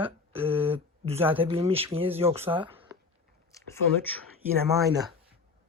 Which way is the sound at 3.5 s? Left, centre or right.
Centre.